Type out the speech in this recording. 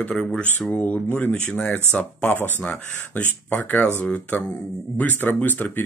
Которые больше всего улыбнули, начинается пафосно. Значит, показывают там быстро-быстро.